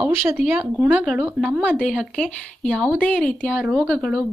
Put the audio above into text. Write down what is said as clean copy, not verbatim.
ಔಷಧಿಯ ಗುಣಗಳು ನಮ್ಮ ದೇಹಕ್ಕೆ ಯಾವುದೇ ರೀತಿಯ ರೋಗಗಳು.